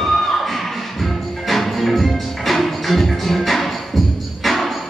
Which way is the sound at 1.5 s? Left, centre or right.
Centre.